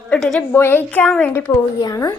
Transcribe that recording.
ഇട്ടിട്ട് വേവിക്കാൻ വേണ്ടി പോവുകയാണ്.